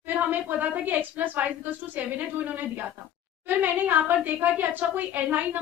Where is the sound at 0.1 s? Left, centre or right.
Right.